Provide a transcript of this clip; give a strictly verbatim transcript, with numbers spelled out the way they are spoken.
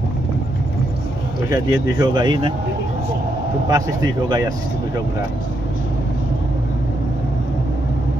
Hoje é dia de jogo aí, né? Tu pra assistir jogo aí, assistindo o jogo já.